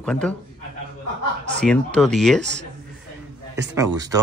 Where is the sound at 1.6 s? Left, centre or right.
Centre.